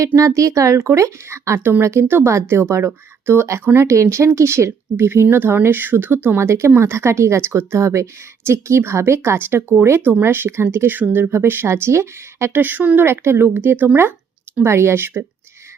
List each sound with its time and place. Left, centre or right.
0.2 s speech: right
12.5 s speech: right
13.1 s speech: right